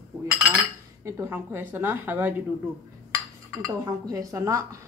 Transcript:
U yaqaan. Inta waxaan ku haysanaa xawaaji dhuudhuub. Inta waxaan ku haysanaa.